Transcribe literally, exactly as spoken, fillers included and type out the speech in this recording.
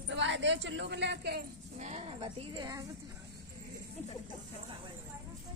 दे चुल्लू में लेके मैं भतीजे हैं।